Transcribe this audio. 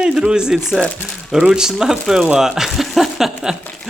Друзі, це ручна пила.